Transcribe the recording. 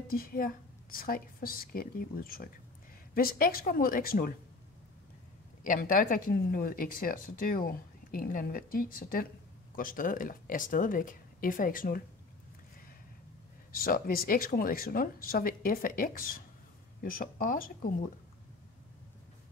De her tre forskellige udtryk. Hvis x går mod x0, jamen der er jo ikke rigtig noget x her, så det er jo en eller anden værdi, så den går stadig, eller er stadigvæk f af x0. Så hvis x går mod x0, så vil f af x jo så også gå mod.